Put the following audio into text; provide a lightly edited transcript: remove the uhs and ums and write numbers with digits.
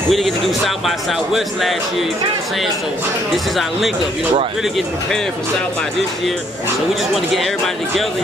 We didn't get to do South by Southwest last year, you feel what I'm saying? So this is our link up, you know, we're really getting prepared for South by this year. So we just want to get everybody together.